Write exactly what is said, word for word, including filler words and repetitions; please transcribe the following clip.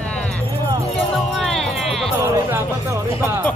你拢爱。